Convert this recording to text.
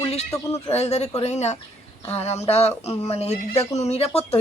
Police তো কোনো ট্রায়ালদারি করেই না, আর আমরা মানে এদিকটা কোনো নিরাপত্তা।